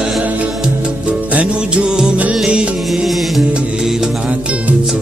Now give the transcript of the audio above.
نجوم الليل معكم.